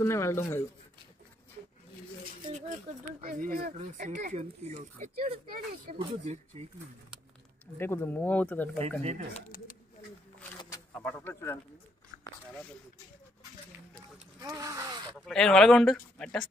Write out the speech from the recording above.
వెళ్ళడం లేదు. అంటే కొద్దిగా మూవ్ అవుతుంది అటు పక్కన. అలాగే ఉండు.